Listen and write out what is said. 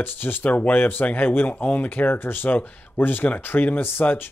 It's just their way of saying, hey, we don't own the character, so we're just going to treat them as such.